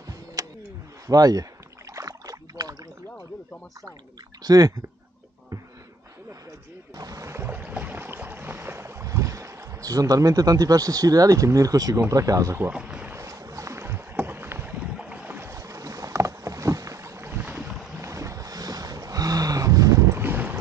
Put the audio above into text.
Vai. Come si chiama? Quello Thomas Sandri. Sì. Ci sono talmente tanti persici reali che Mirko ci compra casa qua.